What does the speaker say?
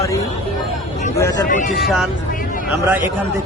2025 সাল আমরা এখান থেকে।